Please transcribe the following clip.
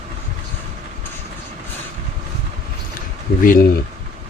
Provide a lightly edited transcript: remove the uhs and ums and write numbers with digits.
วิน